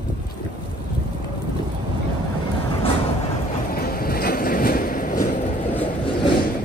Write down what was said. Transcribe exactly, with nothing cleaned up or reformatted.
(no speech)